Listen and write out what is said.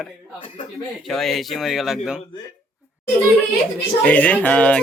সবাই হেসে মরে গেল একদম। এই যে।